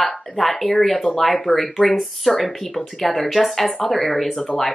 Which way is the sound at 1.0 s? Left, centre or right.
Centre.